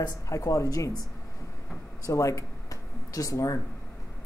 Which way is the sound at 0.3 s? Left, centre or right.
Left.